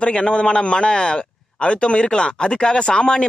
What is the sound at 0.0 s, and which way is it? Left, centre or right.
Speech, left.